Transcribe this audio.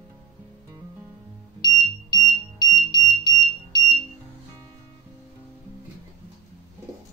(no speech)